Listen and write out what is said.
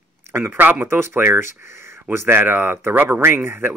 And the problem with those players was that the rubber ring that